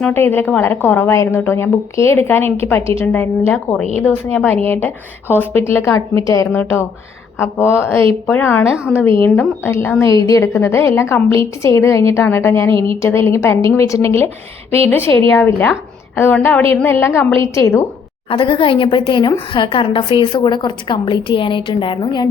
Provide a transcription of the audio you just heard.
Not എഴുതലൊക്കെ വളരെ കുറവായിരുന്നു കേട്ടോ. ഞാൻ ബുക്കേ എടുക്കാൻ എനിക്ക് പറ്റിയിട്ടുണ്ടായിരുന്നില്ല. കുറേ ദിവസം ഞാൻ പനിയായിട്ട് ഹോസ്പിറ്റലിലൊക്കെ അഡ്മിറ്റ് ആയിരുന്നു കേട്ടോ. അപ്പോൾ ഇപ്പോഴാണ് ഒന്ന് വീണ്ടും എല്ലാം ഒന്ന് എഴുതിയെടുക്കുന്നത്. എല്ലാം കംപ്ലീറ്റ് ചെയ്ത് കഴിഞ്ഞിട്ടാണ് കേട്ടോ ഞാൻ എണീറ്റത്. അല്ലെങ്കിൽ പെൻഡിങ് വെച്ചിട്ടുണ്ടെങ്കിൽ വീണ്ടും ശരിയാവില്ല. അതുകൊണ്ട് അവിടെ ഇരുന്ന് എല്ലാം കംപ്ലീറ്റ് ചെയ്തു. അതൊക്കെ കഴിഞ്ഞപ്പോഴത്തേനും കറണ്ട് അഫയേഴ്സ് കൂടെ കുറച്ച് കംപ്ലീറ്റ് ചെയ്യാനായിട്ടുണ്ടായിരുന്നു. ഞാൻ.